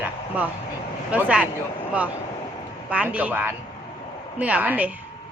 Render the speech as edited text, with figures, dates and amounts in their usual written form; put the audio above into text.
บ่รสชาติ พอกินอยู่ บ่หวานดี มันก็หวาน เนื้อมันเด้